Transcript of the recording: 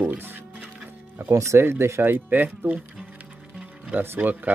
Aconselho deixar aí perto da sua casa.